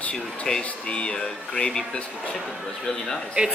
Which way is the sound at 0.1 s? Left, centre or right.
Centre.